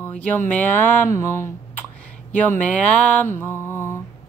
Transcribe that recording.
Yo me amo. Yo me amo.